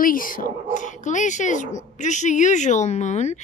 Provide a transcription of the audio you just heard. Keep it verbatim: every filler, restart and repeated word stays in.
Gliese. Gliese is just a usual moon.